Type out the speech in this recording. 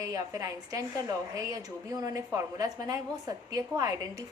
या फिर आइंस्टाइन का लॉ है या जो भी उन्होंने फार्मूलाज बनाए, वो सत्य को आइडेंटिफाई।